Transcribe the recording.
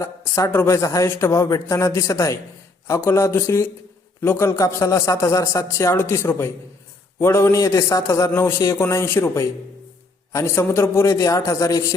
60 रुपयाचा हायेस्ट भाव भेटताना दिसत आहे. अकोला दुसरी लोकल कापसाला 7738 रुपये, वडवणी येथे 7979 रुपये आणि समुद्रपूर येथे 8100.